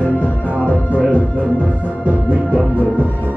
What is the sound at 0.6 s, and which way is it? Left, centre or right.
Music, right.